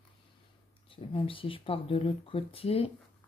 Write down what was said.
Même si je pars de l'autre côté.